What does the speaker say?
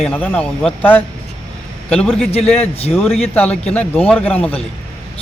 ಏನದ, ನಾವು ಇವತ್ತ ಕಲಬುರಗಿ ಜಿಲ್ಲೆಯ ಜೇವರ್ಗಿ ತಾಲೂಕಿನ ಗೌವರ್ ಗ್ರಾಮದಲ್ಲಿ.